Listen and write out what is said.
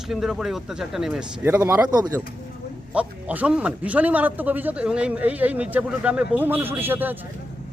মুসলিমদের ওপর এই অত্যাচারটা নেমে এসেছে। এটা তো মারাত্মক অভিযোগ। মানে ভীষণই মারাত্মক অভিযোগ। এবং এই এই এই মির্জাপুর গ্রামে বহু মানুষ উড়িষ্যাতে আছে।